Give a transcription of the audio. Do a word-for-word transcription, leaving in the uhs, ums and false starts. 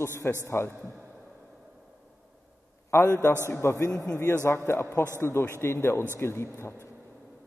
Festhalten. All das überwinden wir, sagt der Apostel, durch den, der uns geliebt hat.